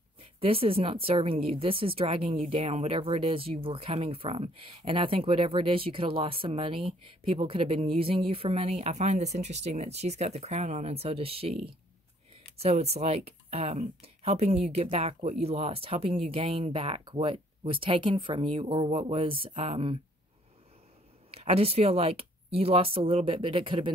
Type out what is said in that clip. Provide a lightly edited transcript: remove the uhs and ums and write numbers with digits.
This is not serving you. This is dragging you down, whatever it is you were coming from. And I think whatever it is, you could have lost some money. People could have been using you for money. I find this interesting that she's got the crown on and so does she. So it's like helping you get back what you lost, helping you gain back what was taken from you, or what was, I just feel like you lost a little bit, but it could have been